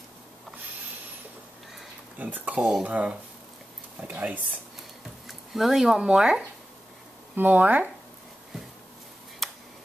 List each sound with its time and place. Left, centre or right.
2.1 s speech: right
5.2 s speech: centre
7.3 s speech: right
9.4 s a sound: centre